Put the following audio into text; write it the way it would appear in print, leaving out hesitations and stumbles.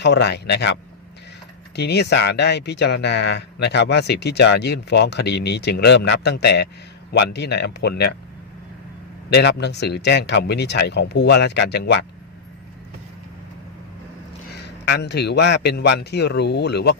ท่าไหร่นะครับ ทีนี้ศาลได้พิจารณานะครับว่าสิทธิ์ที่จะยื่นฟ้องคดีนี้จึงเริ่มนับตั้งแต่วันที่นายอำพลเนี่ย ได้รับหนังสือแจ้งคำวินิจฉัยของผู้ว่าราชการจังหวัด อันถือว่าเป็นวันที่รู้หรือว่า